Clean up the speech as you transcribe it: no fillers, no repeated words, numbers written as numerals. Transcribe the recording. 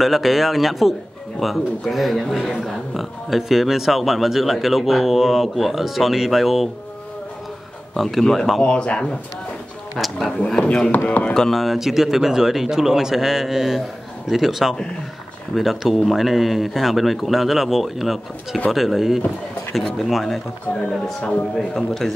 Đấy là cái nhãn phụ. Vâng. Cái này là nhãn em dán. Đấy, phía bên sau các bạn vẫn giữ lại cái logo của Sony Vaio bằng kim loại bóng. Còn chi tiết phía bên dưới thì chút nữa mình sẽ giới thiệu sau. Vì đặc thù máy này khách hàng bên mình cũng đang rất là vội nên là chỉ có thể lấy hình ảnh bên ngoài này thôi. Không có thời gian.